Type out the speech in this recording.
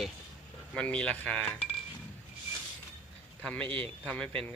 มันมีราคา ทำไม่เองทำไม่เป็น